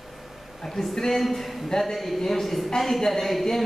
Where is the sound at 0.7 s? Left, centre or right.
Centre.